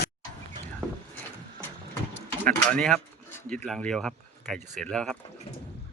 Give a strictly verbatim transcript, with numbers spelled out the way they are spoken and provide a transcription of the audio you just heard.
ขั้นตอนนี้ครับ ยึดรางเรียวครับใกล้จะเสร็จแล้วครับ